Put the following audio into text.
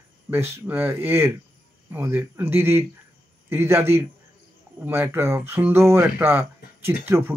বেশ এর আমাদের দিদির রিতাদির একটা সুন্দর একটা চিত্র।